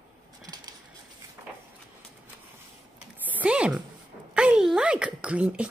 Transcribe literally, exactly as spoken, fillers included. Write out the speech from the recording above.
Sam, I like green